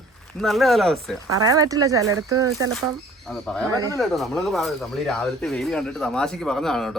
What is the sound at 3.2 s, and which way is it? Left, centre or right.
Speech, centre.